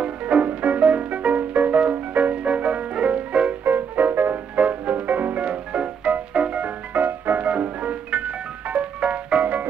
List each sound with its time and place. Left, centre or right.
0.0 s music: right
3.6 s music: right
4.6 s music: right
5.4 s music: right
7.4 s music: right